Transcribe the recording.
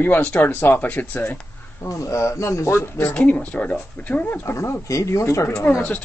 You want to start us off, I should say. Well, not necessarily. Or does Kenny want to start off? Whichever one's I don't know. Kenny, do you want to start it off? Which one wants to